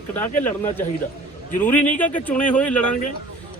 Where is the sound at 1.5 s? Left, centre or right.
Centre.